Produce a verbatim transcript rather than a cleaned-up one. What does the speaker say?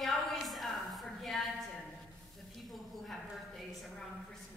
We always um, forget, and the people who have birthdays around Christmas.